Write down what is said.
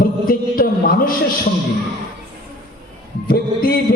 প্রত্যেকটা মানুষের সঙ্গে ব্যক্তি।